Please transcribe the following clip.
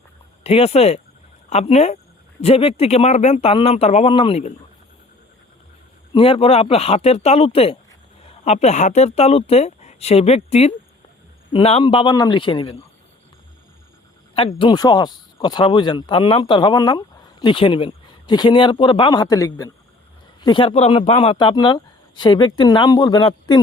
ঠিক আছে? আপনি যে ব্যক্তিকে মারবেন তার নাম, তার বাবার নাম নেবেন। নেওয়ার পরে আপনার হাতের তালুতে সেই ব্যক্তির নাম, বাবার নাম লিখে নেবেন। একদম সহজ কথাটা বুঝেন। তার নাম, তার বাবার নাম লিখে নেবেন। লিখে নেওয়ার পরে বাম হাতে লিখবেন। লিখার পর আপনার বাম হাতে আপনার সেই ব্যক্তির নাম বলবেন আর তিন।